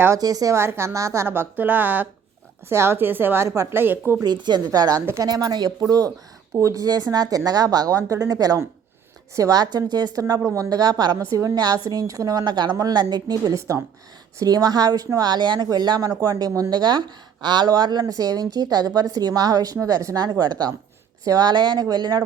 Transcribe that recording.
సేవ చేసేవారి కన్నా తన భక్తుల సేవ చేసేవారి పట్ల ఎక్కువ ప్రీతి చెందుతాడు. అందుకనే మనం ఎప్పుడు పూజ చేసినా తిన్నగా భగవంతుడిని పిలవం. శివార్చన చేస్తున్నప్పుడు ముందుగా పరమశివుణ్ణి ఆశ్రయించుకుని ఉన్న గణములన్నింటినీ పిలుస్తాం. శ్రీ మహావిష్ణువు ఆలయానికి వెళ్ళామనుకోండి, ముందుగా ఆళ్వార్లను సేవించి తదుపరి శ్రీ మహావిష్ణువు దర్శనానికి పెడతాం. శివాలయానికి వెళ్ళినప్పుడు.